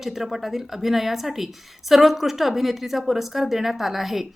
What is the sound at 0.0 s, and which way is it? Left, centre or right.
A woman's voice, centre.